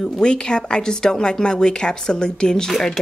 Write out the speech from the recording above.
Wig cap, I just don't like my wig caps to look dingy or dirty.